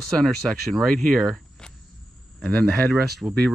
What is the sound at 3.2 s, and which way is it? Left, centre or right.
Speech, right.